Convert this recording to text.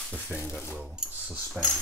The thing that will suspend.